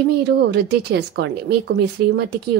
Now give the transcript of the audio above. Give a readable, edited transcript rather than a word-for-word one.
మీరు వృద్ధి చేసుకోండి. మీకు మీ శ్రీమతికి.